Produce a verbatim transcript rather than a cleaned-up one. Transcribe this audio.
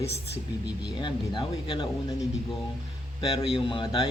Si P B B M, binawi kalaunan ni Digong, pero yung mga